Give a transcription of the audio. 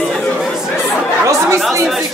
Rozmyslím si.